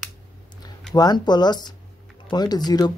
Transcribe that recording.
1 plus 0.